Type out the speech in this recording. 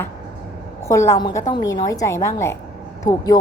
คนเรามันก็ต้องมีน้อยใจบ้างแหละ ถูกโยง